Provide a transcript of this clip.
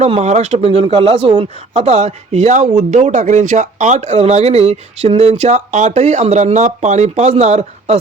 महाराष्ट्र पिंजून काढला असून आता या उद्धव ठाकरेंच्या 8 रणांगणी शिंदेच्या 8ही आमदारांना पाणी पाजणार.